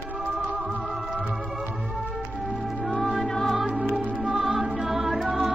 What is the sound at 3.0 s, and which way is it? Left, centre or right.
Music, centre.